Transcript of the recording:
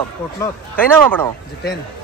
कोटलोद। कई नाम अपनो? जितेन।